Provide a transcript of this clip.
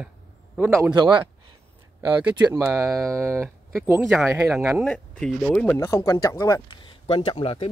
Nó vẫn đậu bình thường các bạn. Cái chuyện mà cái cuống dài hay là ngắn ấy, thì đối với mình nó không quan trọng các bạn. Quan trọng là cái.